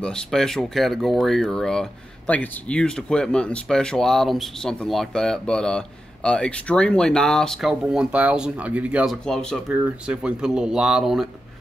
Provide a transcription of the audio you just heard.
The special category, or I think it's used equipment and special items, something like that. But extremely nice Cobra 1000. I'll give you guys a close-up here, see if we can put a little light on it.